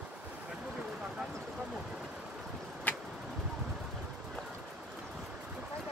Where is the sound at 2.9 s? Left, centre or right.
Left.